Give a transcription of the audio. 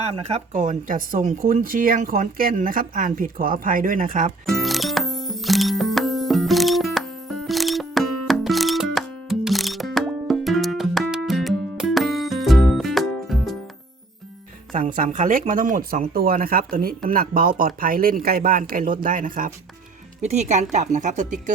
นะครับ ก่อนจัดส่งคุณเชียงขอนแก่นนะครับ อ่านผิดขออภัยด้วยนะครับ สั่งสามขาเล็กมาทั้งหมด 2 ตัวนะครับ ตัวนี้น้ำหนักเบาปลอดภัยเล่นใกล้บ้านใกล้รถได้นะครับ วิธีการจับนะครับสติกเกอร์